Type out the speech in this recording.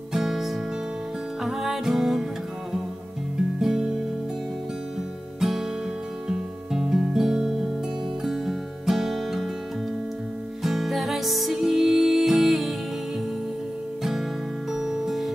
I don't recall. That I see.